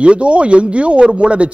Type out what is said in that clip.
ஏதோ எங்கேயோ ஒரு மூளை.